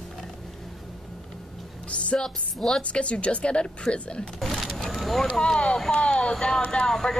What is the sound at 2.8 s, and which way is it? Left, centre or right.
A woman's voice, left.